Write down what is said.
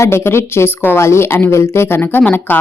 Decorate చేసుకోవాలి అని వెళ్తే కనుక మనకు.